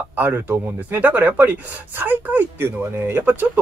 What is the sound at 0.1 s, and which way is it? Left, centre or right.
Speech, right.